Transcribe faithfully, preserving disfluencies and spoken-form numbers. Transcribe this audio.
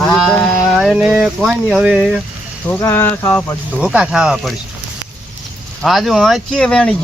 આ એને કોઈ નહીં હવે. ધોકા ખાવા પડશે. ધોકા ખાવા પડશે. આજુ અહીંથી વેણી.